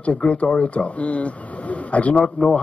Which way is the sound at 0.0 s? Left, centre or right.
Left.